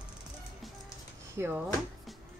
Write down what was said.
Here.